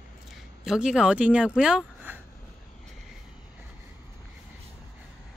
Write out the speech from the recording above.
여기가 어디냐고요?